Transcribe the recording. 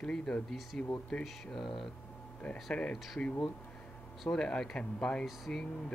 The DC voltage set at 3 volt so that I can biasing.